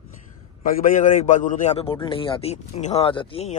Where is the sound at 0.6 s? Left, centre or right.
Left.